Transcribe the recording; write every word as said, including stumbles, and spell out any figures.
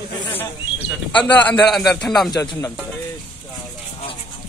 अंदर अंदर अंदर ठंडा में चल, ठंडा में चल।